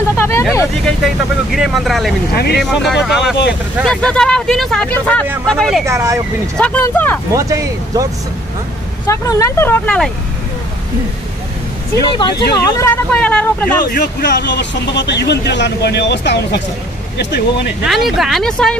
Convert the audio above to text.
तपाईँहरूले? नजिकै चाहिँ तपाईँको गृह मन्त्रालय पनि छ, गृह मन्त्रालयको आवास क्षेत्र छ। त्यसको जवाफ दिनुहोस् हाकिम साहब, तपाईँले आयोग पनि छ। सक्नुहुन्छ? म चाहिँ जज सक्नुहुन्न नि त रोक्नलाई। सिधै भन्छु म, अनुराधा कोइराला रोक्न। यो कुराहरू अब सम्भवतः युवनतिर लानुपर्ने अवस्था आउन सक्छ। यस्तै हो भने हामी सही।